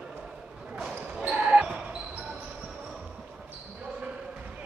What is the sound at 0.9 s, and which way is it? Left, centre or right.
Basketball bounce, centre.